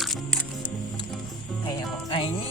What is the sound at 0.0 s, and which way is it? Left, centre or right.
Music, centre.